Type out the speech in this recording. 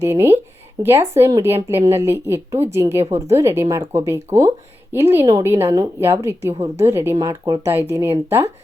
ಇದ್ದೀನಿ. Gas medium ಫ್ಲೇಮ್ನಲ್ಲಿ ಇಟ್ಟು ಜಿಂಗೆ ಹುರಿದು ರೆಡಿ ಮಾಡ್ಕೋಬೇಕು. ಇಲ್ಲಿ ನೋಡಿ, ನಾನು ಯಾವ ರೀತಿ ಹುರಿದು ರೆಡಿ ಮಾಡ್ಕೊಳ್ತಾ ಇದ್ದೀನಿ ಅಂತ.